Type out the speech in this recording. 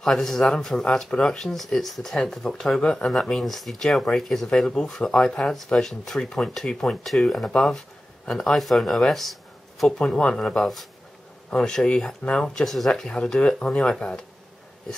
Hi, this is Adam from Adz Productions. It's the 10th of October, and that means the jailbreak is available for iPads version 3.2.2 and above, and iPhone OS 4.1 and above. I'm going to show you now just exactly how to do it on the iPad. It's